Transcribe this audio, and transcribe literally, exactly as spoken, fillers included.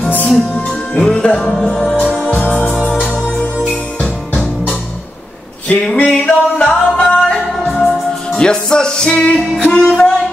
つんだ。君の名前優しくない。